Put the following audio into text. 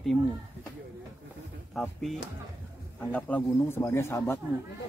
Hatimu. Tapi anggaplah gunung sebagai sahabatmu.